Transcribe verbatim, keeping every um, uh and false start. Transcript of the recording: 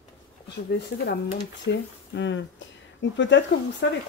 Je vais essayer de la monter. Hmm. Ou peut-être que vous savez.